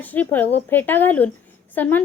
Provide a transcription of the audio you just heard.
श्रीफळ व फेटा घालून सन्मान.